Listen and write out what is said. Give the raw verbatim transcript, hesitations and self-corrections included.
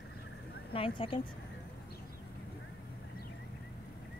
Nine seconds.